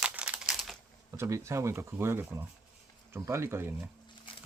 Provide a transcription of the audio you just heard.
어차피 생각해보니까 그거 해야겠구나. 좀 빨리 까야겠네.